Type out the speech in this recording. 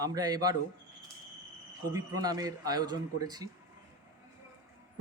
আমরা এবারও কবি প্রণামের আয়োজন করেছি।